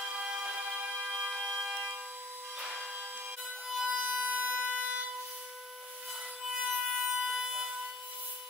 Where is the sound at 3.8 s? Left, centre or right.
Right.